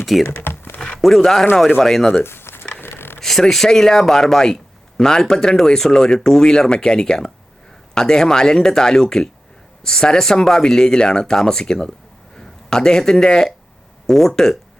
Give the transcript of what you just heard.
ചെയ്ത്. ഒരു ഉദാഹരണം അവർ പറയുന്നത്, ശ്രീശൈല ബാർബായി 42 വയസ്സുള്ള ഒരു ടൂ വീലർ മെക്കാനിക്കാണ്. അദ്ദേഹം അലണ്ട് താലൂക്കിൽ സരസംബ വില്ലേജിലാണ് താമസിക്കുന്നത്. അദ്ദേഹത്തിന്റെ വോട്ട്